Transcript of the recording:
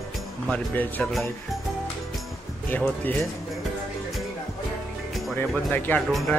हमारी bachelor life ये होती है। और ये बंदा क्या ढूंढ रहा है?